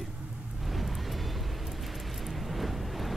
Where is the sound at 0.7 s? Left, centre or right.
Centre.